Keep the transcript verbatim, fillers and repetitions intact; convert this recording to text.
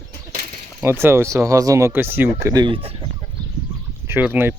Оце ось газонокосілка, дивіться. Чорний.